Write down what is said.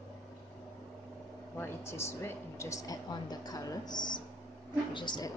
While it is wet, you just add on the colors. You just add